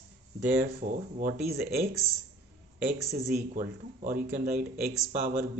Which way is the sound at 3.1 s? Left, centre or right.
Right.